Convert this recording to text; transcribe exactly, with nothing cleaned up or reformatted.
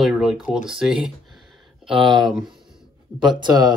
Really, really cool to see. Um, but uh,